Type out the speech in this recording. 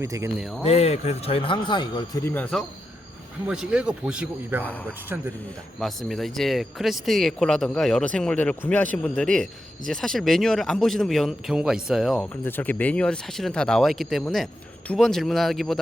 되겠네요. 네, 그래서 저희는 항상 이걸 드리면서 한 번씩 읽어보시고 입양하는 걸 추천드립니다. 맞습니다. 이제 crested gecko라던가 여러 생물들을 구매하신 분들이 이제 사실 매뉴얼을 안 보시는 경우가 있어요. 그런데 저렇게 매뉴얼이 사실은 다 나와 있기 때문에 두 번 질문하기보다.